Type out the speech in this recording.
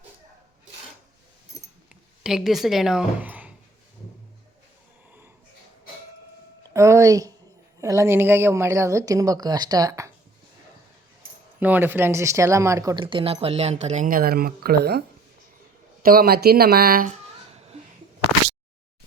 Take this Renu. ಓಯ್, ಎಲ್ಲ ನಿನಗಾಗಿ ಮಾಡಿರೋದು, ತಿನ್ಬೇಕು ಅಷ್ಟ. ನೋಡಿ ಫ್ರೆಂಡ್ಸ್, ಇಷ್ಟೆಲ್ಲ ಮಾಡಿಕೊಟ್ರೆ ತಿನ್ನಕ್ಕೆ ಒಲ್ಲೆ ಅಂತಾರೆ. ಹೆಂಗದಾರ ಮಕ್ಕಳು. ತಗೊಮ್ಮ, ತಿನ್ನಮ್ಮ.